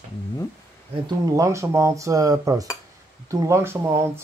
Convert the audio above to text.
En toen langzamerhand, proost. Toen langzamerhand.